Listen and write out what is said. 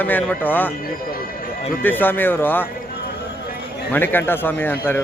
ಸ್ವಾಮಿ ಅಂದ್ಬಿಟ್ಟು ಕೃತಿ ಸ್ವಾಮಿ ಅವರು, ಮಣಿಕಂಠ ಸ್ವಾಮಿ ಅಂತಾರೆ.